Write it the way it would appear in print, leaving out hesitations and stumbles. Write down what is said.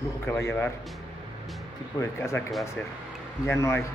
Lujo que va a llevar, tipo de casa que va a ser. Ya no hay.